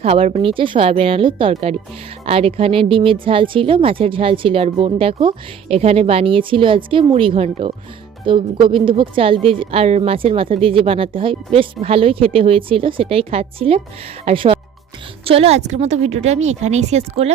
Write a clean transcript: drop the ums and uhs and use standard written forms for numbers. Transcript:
খাবার বানিয়েছে সয়াবিন আলুর তরকারি, আর এখানে ডিমের ঝাল ছিল, মাছের ঝাল ছিল। আর বোন দেখো এখানে বানিয়েছিল আজকে মুড়ি ঘন্ট। তো গোবিন্দভোগ চাল দিয়ে আর মাছের মাথা দিয়ে যে বানাতে হয়, বেশ ভালোই খেতে হয়েছিল, সেটাই খাচ্ছিলাম। আর চলো আজকের মতো ভিডিওটা আমি এখানেই শেষ করলাম।